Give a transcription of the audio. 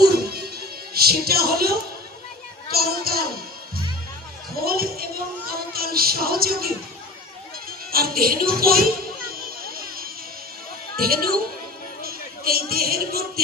সেটা হলো করতাল, খোল এবং করতাল সহযোগী। আর ধেনু কই? ধেনু এই দেহের মধ্যে।